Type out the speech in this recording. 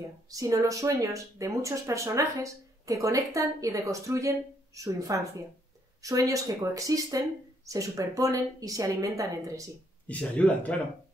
Sino los sueños de muchos personajes que conectan y reconstruyen su infancia. Sueños que coexisten, se superponen y se alimentan entre sí. Y se ayudan, claro.